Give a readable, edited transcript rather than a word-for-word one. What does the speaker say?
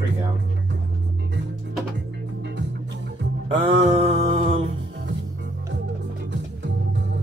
Freak out.